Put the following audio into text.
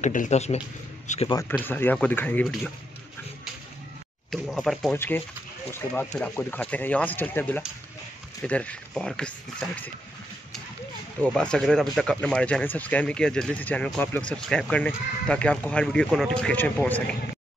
डलता उसमें, उसके बाद फिर सारी आपको दिखाएंगे वीडियो। तो वहाँ पर पहुँच के उसके बाद फिर आपको दिखाते हैं। यहाँ से चलते हैं अब्दुल्ला, इधर पार्क साइड से। तो बस अगर अभी तक आपने हमारे चैनल सब्सक्राइब नहीं किया, जल्दी से चैनल को आप लोग सब्सक्राइब कर लें ताकि आपको हर वीडियो को नोटिफिकेशन पहुँच सके।